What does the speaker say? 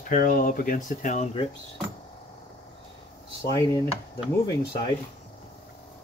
Parallel up against the Talon grips. Slide in the moving side.